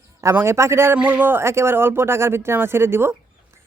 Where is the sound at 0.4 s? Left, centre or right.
Right.